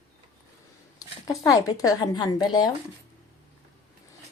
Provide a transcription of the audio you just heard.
ก็ใส่ไปเถอะหั่นๆไปแล้ว